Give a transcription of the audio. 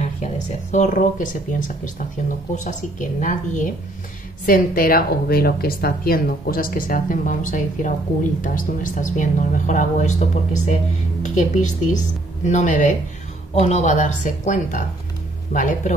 Energía de ese zorro que se piensa que está haciendo cosas y que nadie se entera o ve lo que está haciendo, cosas que se hacen, vamos a decir, ocultas. Tú me estás viendo, a lo mejor hago esto porque sé que Piscis no me ve o no va a darse cuenta, ¿vale? Pero